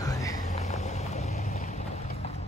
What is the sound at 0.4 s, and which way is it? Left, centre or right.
Vehicle, left.